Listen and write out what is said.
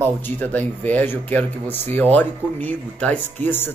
Maldita da inveja. Eu quero que você ore comigo, tá? Esqueça.